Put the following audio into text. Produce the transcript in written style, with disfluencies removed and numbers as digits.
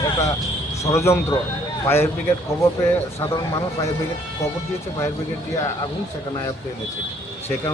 একটা ষড়যন্ত্র। Fire brigade খবর পেয়ে সাধারণ মানুষ ফায়ার ব্রিগেড খবর দিয়েছে, ফায়ার ব্রিগেড দিয়ে আগুন সেখানে আয়ত্তে এনেছে। সেখানে।